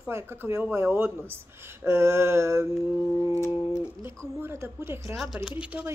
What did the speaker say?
Kakav je ovaj odnos. Neko mora da bude hrabar. I vidite ovaj